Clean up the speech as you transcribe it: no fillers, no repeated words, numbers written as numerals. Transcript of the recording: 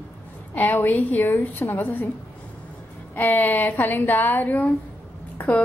É We Heart, um negócio assim. É, calendário, cup.